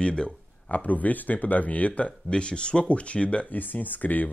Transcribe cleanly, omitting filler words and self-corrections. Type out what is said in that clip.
Vídeo. Aproveite o tempo da vinheta, deixe sua curtida e se inscreva.